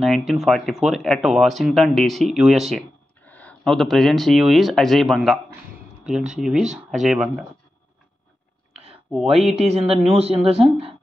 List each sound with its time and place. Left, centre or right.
0.0 s speech: centre
9.1 s speech: centre
9.6 s speech: right